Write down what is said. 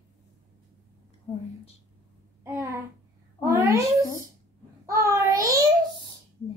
Orange. Orange. Orange.